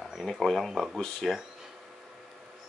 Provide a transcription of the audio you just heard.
Nah, ini kalau yang bagus ya.